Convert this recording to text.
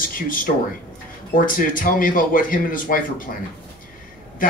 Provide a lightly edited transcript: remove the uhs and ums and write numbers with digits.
Cute story, or to tell me about what him and his wife are planning.